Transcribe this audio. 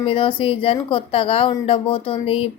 9వ season కొత్తగా ఉండబోతోంది.